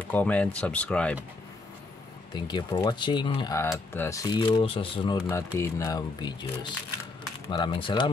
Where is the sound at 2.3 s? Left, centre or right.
Centre.